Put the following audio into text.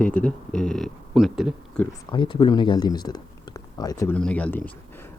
TYT'de bu netleri görüyoruz. AYT bölümüne geldiğimizde de, bakın AYT bölümüne geldiğimizde.